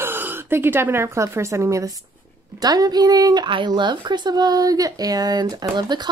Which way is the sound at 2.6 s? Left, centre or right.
Right.